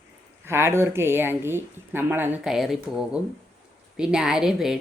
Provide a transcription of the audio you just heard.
Hard work ചെയ്യാമെങ്കിൽ നമ്മളങ്ങ് കയറി പോകും. പിന്നെ ആരെയും പേടി.